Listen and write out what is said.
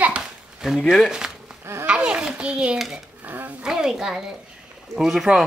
Can you get it? I didn't get it. I haven't got it. Who's it from?